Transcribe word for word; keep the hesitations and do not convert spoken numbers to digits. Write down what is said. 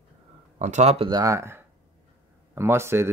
On top of that, I must say this.